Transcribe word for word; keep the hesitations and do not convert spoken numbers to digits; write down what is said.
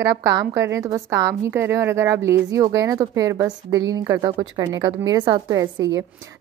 अगर आप काम कर रहे हैं तो बस काम ही कर रहे हैं, और अगर आप लेज़ी हो गए ना तो फिर बस दिल ही नहीं करता कुछ करने का। तो मेरे साथ तो ऐसे ही है।